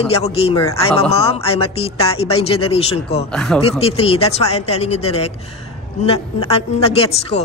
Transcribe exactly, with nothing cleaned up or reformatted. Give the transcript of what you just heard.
Hindi ako gamer. I'm a mom, I'm a tita, iba yung generation ko. fifty-three. That's why I'm telling you, Direk, na, na, na-gets ko.